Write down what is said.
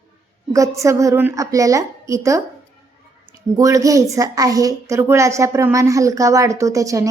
गच्च भरून आपल्याला इथं गूळ घ्यायचं आहे. तर गुळाचा प्रमाण हलका वाढतो त्याच्याने.